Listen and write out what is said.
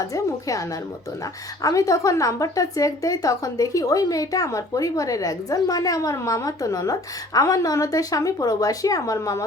মুখে আনার মতো না। আমি তখন নাম্বারটা চেক দেই, তখন দেখি ওই মেয়েটা আমার পরিবারের একজন, মানে আমার মামাতো ননদ। আমার ননদের স্বামী প্রবাসী, আমার মামা।